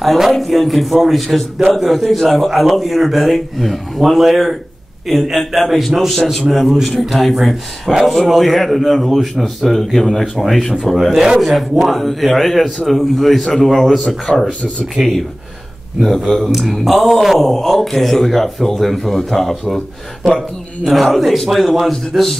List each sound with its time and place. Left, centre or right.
0.3 s a man's voice: centre
5.1 s a man's voice: centre
11.0 s a man's voice: centre
14.3 s speech: centre
16.3 s a man's voice: centre
20.8 s a man's voice: centre